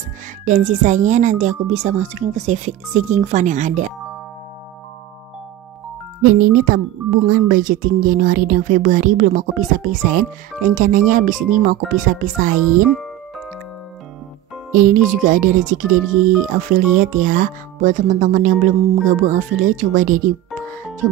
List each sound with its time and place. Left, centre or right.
0.5 s speech: right
6.2 s speech: right
14.7 s speech: right